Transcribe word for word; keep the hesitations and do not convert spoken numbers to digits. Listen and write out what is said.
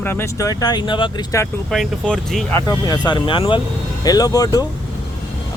Ramesh Toyota Innova Crysta two point four G auto sorry manual yellow board.